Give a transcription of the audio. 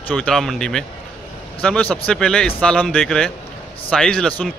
चोइथरा मंडी में। किसान भाई, सबसे पहले इस साल हम देख रहे हैं साइज लहसुन।